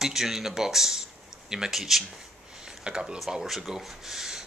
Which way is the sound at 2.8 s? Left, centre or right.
Centre.